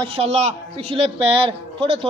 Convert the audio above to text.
ماشاءاللہ پچھلے پیر تھوڑے۔